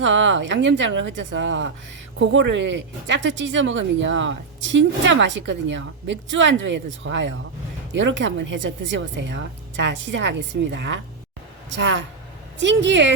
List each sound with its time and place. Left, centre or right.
0.0 s speech: right